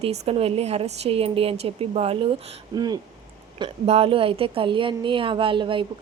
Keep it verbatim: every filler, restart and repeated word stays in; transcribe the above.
తీసుకుని వెళ్ళి అరెస్ట్ చేయండి అని చెప్పి బాలు బాలు అయితే కళ్యాణ్ని వాళ్ళ వైపు.